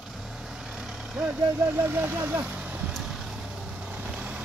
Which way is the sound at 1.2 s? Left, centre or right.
Centre.